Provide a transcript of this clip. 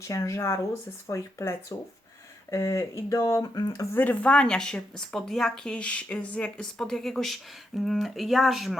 Ciężaru ze swoich pleców i do wyrwania się spod jakiegoś jarzma.